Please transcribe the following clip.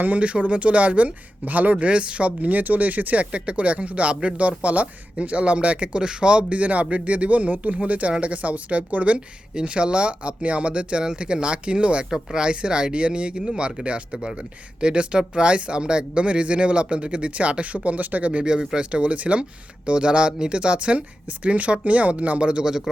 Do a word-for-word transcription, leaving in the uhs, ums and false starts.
ধানমন্ডি শোরুমে চলে আসবেন। ভালো ড্রেস সব নিয়ে চলে এসেছি একটা একটা করে, এখন শুধু আপডেট দেওয়ার পালা। ইনশাল্লাহ আমরা এক এক করে সব ডিজাইনে আপডেট দিয়ে দিব। নতুন হলে চ্যানেলটাকে সাবস্ক্রাইব করবেন। ইনশাল্লাহ আপনি আমাদের চ্যানেল থেকে না কিনলেও একটা প্রাইসের আইডিয়া নিয়ে কিন্তু মার্কেটে আসতে পারবেন। তো এই ড্রেসটার প্রাইস আমরা একদমই রিজনেবল আপনাদেরকে দিচ্ছি, আঠাশশো পঞ্চাশ টাকা মেবি আমি প্রাইসটা বলেছিলাম। তো যারা নিতে চাচ্ছেন স্ক্রিনশট নিয়ে আমাদের নাম্বারে যোগাযোগ।